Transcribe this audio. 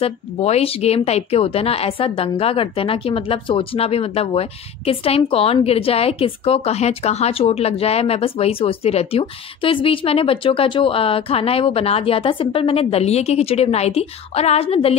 सब बॉयिश game type के होते हैं ना, ऐसा दंगा करते हैं ना कि मतलब सोचना भी मतलब वो है किस टाइम कौन गिर जाए, किसको कहाँ कहाँ चोट लग जाए, मैं बस वही सोचती रहती हूँ। तो इस बीच मैंने बच्चों का जो खाना है वो बना दिया था। सिंपल मैंने दलिए की खिचड़ी बनाई थी और आज ना दलिए।